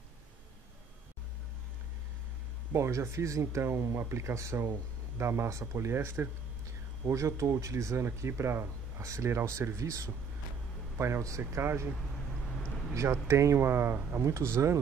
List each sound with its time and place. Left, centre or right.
2.7 s speech: right
3.7 s speech: right
5.1 s speech: right
7.1 s speech: right
9.0 s speech: right
11.0 s speech: right
11.6 s speech: right
12.9 s speech: right
13.3 s speech: right
13.6 s speech: right
14.2 s speech: right